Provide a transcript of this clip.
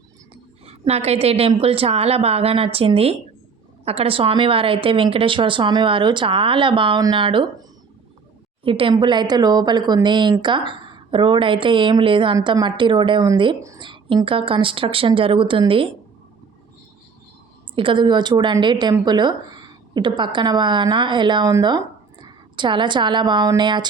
నాకైతే ఈ టెంపుల్ చాలా బాగా నచ్చింది. అక్కడ స్వామివారు అయితే వెంకటేశ్వర స్వామివారు చాలా బాగున్నాడు. ఈ టెంపుల్ అయితే లోపలికి ఉంది. ఇంకా రోడ్ అయితే ఏం లేదు, అంత మట్టి రోడే ఉంది. ఇంకా కన్స్ట్రక్షన్ జరుగుతుంది. ఇక చూడండి టెంపుల్ ఇటు పక్కన బాగాన ఎలా ఉందో, చాలా చాలా బాగున్నాయి. ఆ.